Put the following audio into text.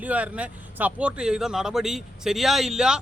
മില്ലുകാരനെ support ചെയ്ത നടപടി ശരിയായില്ല.